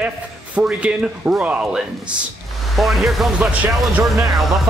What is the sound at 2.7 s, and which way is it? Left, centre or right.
Speech, centre.